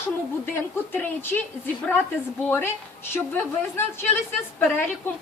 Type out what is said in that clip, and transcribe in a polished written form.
Будинку тричі зібрати збори, щоб ви визначилися з переліком.